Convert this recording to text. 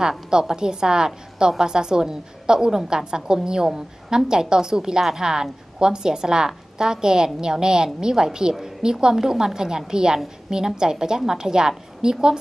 ກ, ຕໍ່ປະເທດຊາດ, ຕໍ່ປະຊາຊົນ, ຕໍ່ອຸດົມການສັງຄົມນິຍົມ, ນ້ຳໃຈຕໍ່ສູ້ພິລະອາດຫານ, ຄວາມເສຍສະຫຼະ, ກ້າແກ່ນ, ໜຽວແໜ້ນ, ມີໄຫວພິບ, ມີຄວາມດຸໝັ່ນຂະຫຍັນພຽນ, ມີນ້ຳໃຈປະຢັດມັດທະຍັດ, ມີຄວາມ